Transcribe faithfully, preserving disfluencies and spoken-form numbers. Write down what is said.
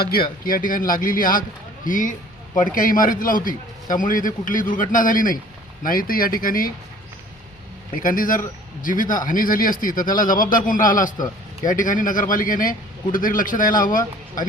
भाग्य की या ठिकाणी लागलेली आग ही पडक्या इमारतीला होती, त्यामुळे इथे कुठलीही दुर्घटना झाली नाही. नाही तर या ठिकाणी एखादी जर जीवित हानी झाली असती तर त्याला जबाबदार कोण राहिलं असतं? या ठिकाणी नगरपालिकेने कुठेतरी लक्ष द्यायला हवं आणि.